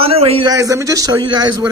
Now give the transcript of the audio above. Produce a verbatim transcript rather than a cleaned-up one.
On our way, you guys, let me just show you guys what.